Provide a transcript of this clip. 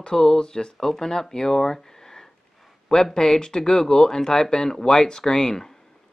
Tools. Just open up your web page to Google and type in white screen.